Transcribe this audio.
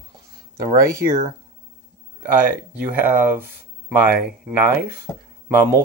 And right here, you have my knife, my